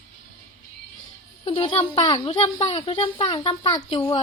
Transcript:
คุณดูทำปากดูทำปากดูทำปากทำปากจูอ่ะ